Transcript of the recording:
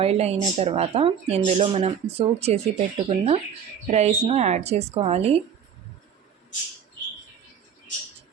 Boiled అయిన తర్వాత ఇందులో మనం సోక్ చేసి పెట్టుకున్న రైస్ను యాడ్ చేసుకోవాలి.